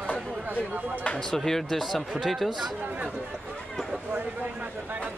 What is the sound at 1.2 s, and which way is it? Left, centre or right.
Speech, centre.